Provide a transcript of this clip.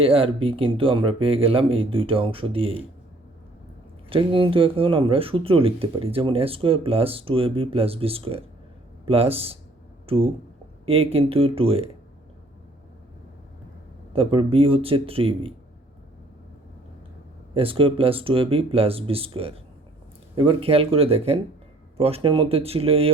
আর B কিন্তু আমরা পেয়ে গেলাম এই দুইটা অংশ দিয়েই। এটাকে কিন্তু এখন আমরা সূত্রও লিখতে পারি, যেমন a square plus two a b plus b square plus two a কিন্তু টু এ, তারপর বি হচ্ছে three b, a square plus two a b plus b square। এবার খেয়াল করে দেখেন, প্রশ্নের মধ্যে ছিল এই।